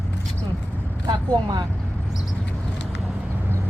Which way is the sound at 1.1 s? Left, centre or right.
Right.